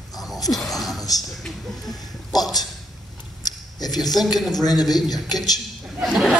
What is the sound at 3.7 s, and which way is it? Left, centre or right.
A man's voice, left.